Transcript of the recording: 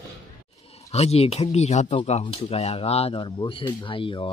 हाँ जी, ठंडी रातों का हो चुका है आगाज़ और मोहसिन भाई और।